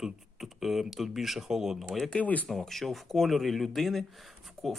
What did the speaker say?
Тут більше холодного. Який висновок? Що в кольорі людини, в